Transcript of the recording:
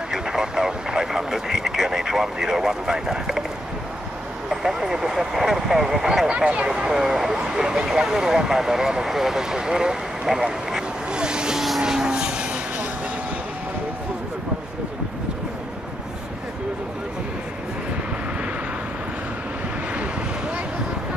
Altitude 4,500 feet, QNH 1019. Continue descent 4,500 feet, QNH 1019, runway Sierra Delta 0, 11.